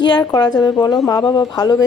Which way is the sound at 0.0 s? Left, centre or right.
Centre.